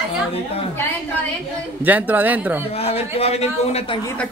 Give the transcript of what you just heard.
Ya entró adentro. Ya entró adentro. Ya vas a ver que va a venir con una tanguita.